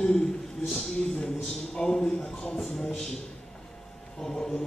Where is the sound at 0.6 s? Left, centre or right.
Centre.